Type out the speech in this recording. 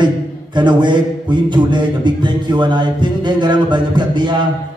Kënë week, ku yïn cuk leec, a big thank you, and I think Deŋ Garaŋ bɛ̈ny apiɛth bï ya.